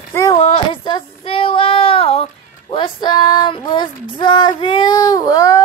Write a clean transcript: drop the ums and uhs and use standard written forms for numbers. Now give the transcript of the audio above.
Zero, it's a zero. What's up? What's the zero?